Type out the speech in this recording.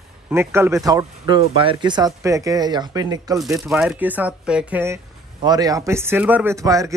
निकल without wire के साथ पैक है, यहाँ पे निकल विथ वायर के साथ पैक है और यहाँ पे silver with wire के।